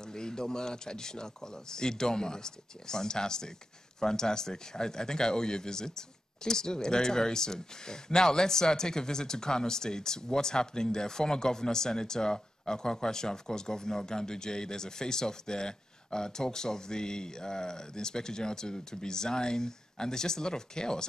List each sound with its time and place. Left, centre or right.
0.0 s speech: centre